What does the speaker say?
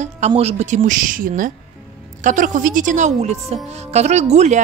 а может быть и мужчины, которых вы видите на улице, которые гуляют.